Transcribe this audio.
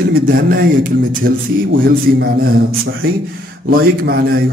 اللي مديها لنا هي كلمة healthy، و healthy معناها صحي، like معناها.